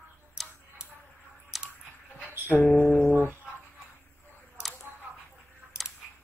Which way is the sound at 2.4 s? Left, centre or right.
Left.